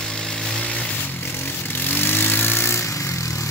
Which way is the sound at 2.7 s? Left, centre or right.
Left.